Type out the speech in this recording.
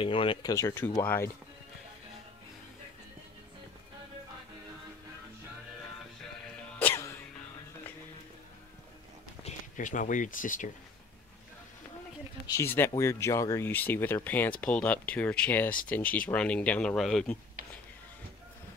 On it because they're too wide. Here's my weird sister. She's that weird jogger you see with her pants pulled up to her chest and she's running down the road.